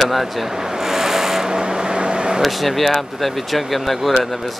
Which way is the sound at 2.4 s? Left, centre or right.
Centre.